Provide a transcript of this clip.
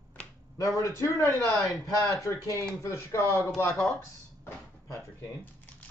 Number to 299, Patrick Kane for the Chicago Blackhawks. Patrick Kane.